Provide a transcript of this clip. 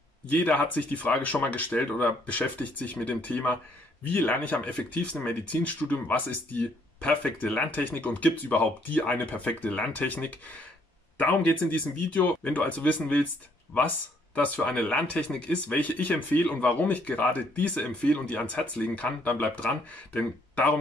Jeder hat sich die Frage schon mal gestellt oder beschäftigt sich mit dem Thema, wie lerne ich am effektivsten im Medizinstudium, was ist die perfekte Lerntechnik und gibt es überhaupt die eine perfekte Lerntechnik? Darum geht es in diesem Video. Wenn du also wissen willst, was das für eine Lerntechnik ist, welche ich empfehle und warum ich gerade diese empfehle und die ans Herz legen kann, dann bleib dran, denn darum